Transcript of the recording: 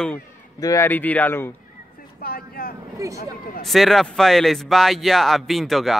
Dove ritirare lui? Se Raffaele sbaglia ha vinto Carlo.